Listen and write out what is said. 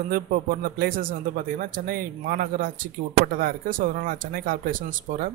வந்து இப்போ பிறந்த பிளேசஸ் வந்து பார்த்திங்கன்னா சென்னை மாநகராட்சிக்கு உட்பட்டதாக இருக்குது. ஸோ அதனால் நான் சென்னை கார்பரேஷன்ஸ் போகிறேன்.